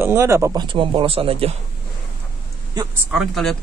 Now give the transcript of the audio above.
Nggak ada apa-apa, cuma polosan aja. Yuk, sekarang kita lihat.